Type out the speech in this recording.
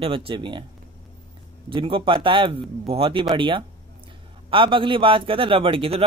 बच्चे भी हैं जिनको पता है, बहुत ही बढ़िया। अब अगली बात करते हैं रबड़ की। तो।